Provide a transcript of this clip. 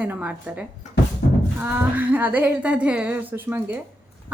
ಏನೋ ಮಾಡ್ತಾರೆ. ಅದೇ ಹೇಳ್ತಾ ಇದ್ದೆ ಸುಷ್ಮಾಗೆ.